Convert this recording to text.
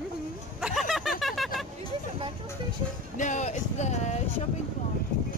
Is this a metro station? No, it's the shopping mall.